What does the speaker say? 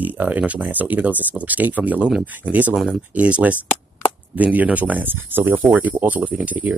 inertial mass. So even though this will escape from the aluminum, and this aluminum is less than the inertial mass, so therefore it will also lift it into the air.